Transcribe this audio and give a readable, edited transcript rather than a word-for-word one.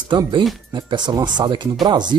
Também, né, peça lançada aqui no Brasil.